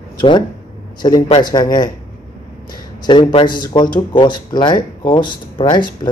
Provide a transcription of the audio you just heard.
Chuan selling price kha nge? Selling price is equal to cost price plus.